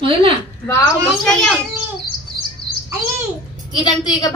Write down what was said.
Wow, ಮಸ್ತ್ ಆಗ್ಯಾವ. ಇದಂತೂ ಈಗ.